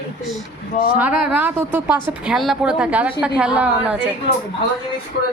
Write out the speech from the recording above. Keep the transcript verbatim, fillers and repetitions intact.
সারা রাত ওর তো পাশে খেলনা পড়ে থাকে, আর একটা খেলনা আনা আছে। এইগুলো ভালো জিনিস করে।